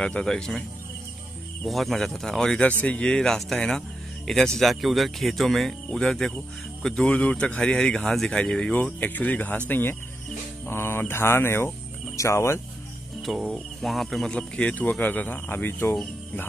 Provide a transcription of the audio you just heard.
करता था इसमें, बहुत मज़ा आता था। और इधर से ये रास्ता है ना, इधर से जाके उधर खेतों में, उधर देखो कुछ दूर दूर तक हरी हरी घास दिखाई दे रही है। वो एक्चुअली घास नहीं है, धान है वो, चावल। तो वहाँ पे मतलब खेत हुआ करता था, अभी तो धान।